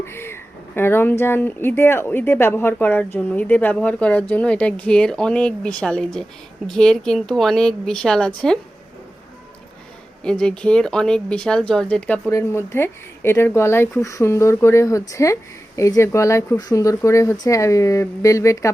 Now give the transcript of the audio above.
রমজান ঈদে ব্যবহার করার জন্য, ঈদে ব্যবহার করার জন্য। এটা ঘের অনেক বিশাল, এই যে ঘের কিন্তু অনেক বিশাল আছে, এই যে ঘের অনেক বিশাল জর্জেট কাপড়ের মধ্যে। এটার গলায় খুব সুন্দর করে হচ্ছে, এই যে গলায় খুব সুন্দর করে হচ্ছে ভেলভেট।